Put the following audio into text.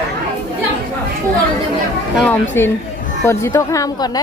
ทางออมสินฝนสิตกห้ามก่อนได้